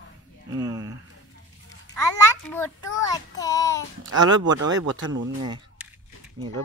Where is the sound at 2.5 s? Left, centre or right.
Centre.